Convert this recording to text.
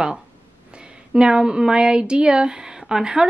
Now, my idea on how